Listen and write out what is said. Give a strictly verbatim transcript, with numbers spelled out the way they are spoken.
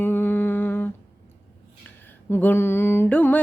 గుండు.